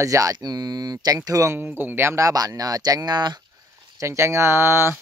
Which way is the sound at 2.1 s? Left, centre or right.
Right.